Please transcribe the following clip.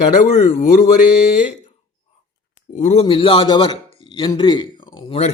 கடவுள் ஒருவரே உருவமில்லாதவர் என்று உணர்.